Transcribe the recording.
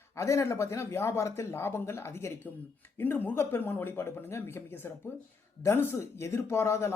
அதே நேரத்தில் பார்த்தீங்கன்னா வியாபாரத்தில் லாபங்கள் அதிகரிக்கும். இன்று முருகப்பெருமான் வழிபாடு பண்ணுங்க, மிக மிக சிறப்பு. தனுசு எதிர்பாராத